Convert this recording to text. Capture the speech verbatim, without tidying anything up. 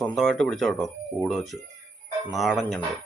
സ്വന്തമായിട്ട് പിടിച്ച കേട്ടോ, കൂട് വെച്ച് നാടൻ ഞണ്ട്.